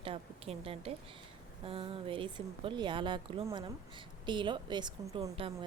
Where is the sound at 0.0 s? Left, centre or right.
Right.